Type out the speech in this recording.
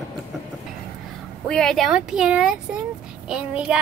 We are done with piano lessons, and we got